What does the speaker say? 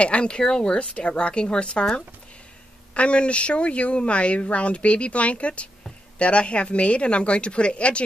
Hi, I'm Carol Wurst at Rockinghorse Farm. I'm going to show you my round baby blanket that I have made, and I'm going to put an edging